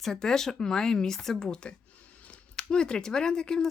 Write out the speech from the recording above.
Це теж має місце бути. Ну і третій варіант, який в нас.